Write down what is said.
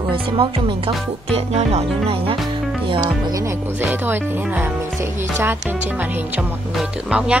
Mọi người sẽ móc cho mình các phụ kiện nho nhỏ như này nhé. Thì mấy cái này cũng dễ thôi, thế nên là mình sẽ ghi chat lên trên màn hình cho mọi người tự móc nhé.